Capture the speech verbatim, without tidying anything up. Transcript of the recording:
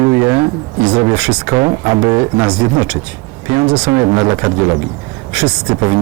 I zrobię wszystko, aby nas zjednoczyć. Pieniądze są jedne dla kardiologii. Wszyscy powinni.